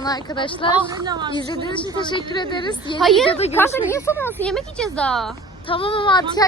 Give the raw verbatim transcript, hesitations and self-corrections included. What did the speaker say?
Arkadaşlar, izlediğiniz için teşekkür ederiz. Yeni videoda Hayır kanka, görüşmek niye son olsun? Yemek yiyeceğiz daha. Tamam ama artık.